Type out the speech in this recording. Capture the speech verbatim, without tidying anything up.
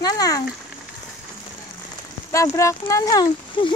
Nanang. Tabrak Nanang.